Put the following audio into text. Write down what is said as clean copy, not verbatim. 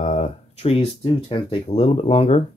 Trees do tend to take a little bit longer.